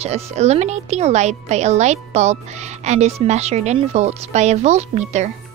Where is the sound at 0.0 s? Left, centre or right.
Right.